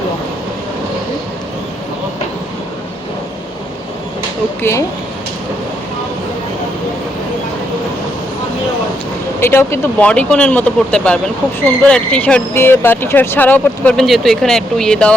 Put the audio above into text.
ওকে, এটাও কিন্তু বডিকনের মতো পরতে পারবেন, খুব সুন্দর একটা টি শার্ট দিয়ে বা টি শার্ট ছাড়াও পরতে পারবেন, যেহেতু এখানে একটু ইয়ে দেওয়া।